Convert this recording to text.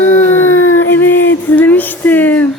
Evet, izlemiştim.